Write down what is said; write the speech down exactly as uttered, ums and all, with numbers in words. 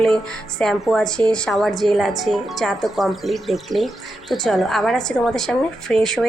Shampoo আছে, shower gel আছে, চা তো কমপ্লিট দেখলে। তো চলো আবার আসছি তোমাদের সামনে ফ্রেশ হয়ে।